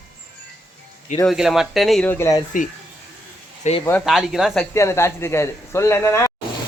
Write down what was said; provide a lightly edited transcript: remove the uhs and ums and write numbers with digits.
20 kilo mutton, 20 kilo அரிசி செய்ய போனால் தாளிக்கலாம். சக்தி அந்த தாளிச்சிட்டு இருக்காரு. சொல்ல என்னன்னா.